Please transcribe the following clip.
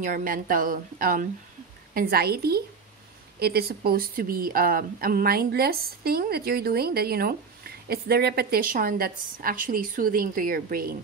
Your mental anxiety. It is supposed to be a mindless thing that you're doing, that, you know, it's the repetition that's actually soothing to your brain.